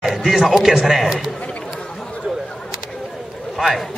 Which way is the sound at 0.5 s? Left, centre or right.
Centre.